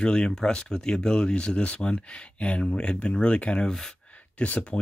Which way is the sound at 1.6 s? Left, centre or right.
Left.